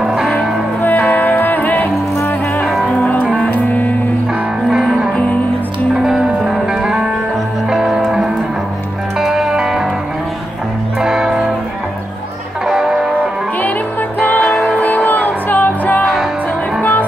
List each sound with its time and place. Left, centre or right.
0.0 s music: centre
0.8 s music: left
6.7 s music: centre
11.0 s music: centre
12.6 s music: centre
14.4 s music: centre
15.0 s music: left